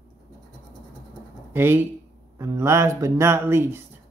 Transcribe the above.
8. And last but not least,